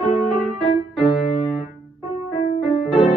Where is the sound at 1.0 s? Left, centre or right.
Left.